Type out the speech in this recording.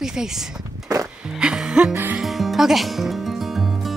Face. Okay.